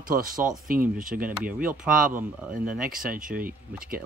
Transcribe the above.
Assault themes, which are going to be a real problem in the next century, which get